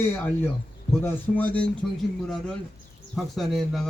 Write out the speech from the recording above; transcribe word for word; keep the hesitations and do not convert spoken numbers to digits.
알려 보다 승화된 정신문화를 확산해 나가.